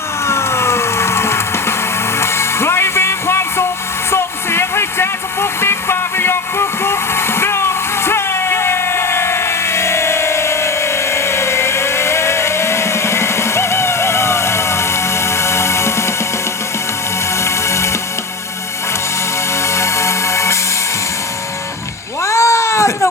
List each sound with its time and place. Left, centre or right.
0.3 s music: left
4.1 s vehicle: left
17.4 s music: left
19.6 s music: left
22.2 s cat: left